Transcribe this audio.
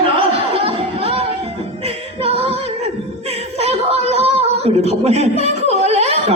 นอนแม่ขอร้อง เดี๋ยวทำแม่ แม่ขอแล้ว